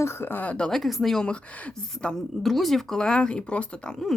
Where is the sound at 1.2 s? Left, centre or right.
Centre.